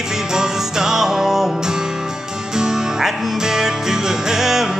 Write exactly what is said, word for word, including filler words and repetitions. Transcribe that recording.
If it was a storm, I can bear to a.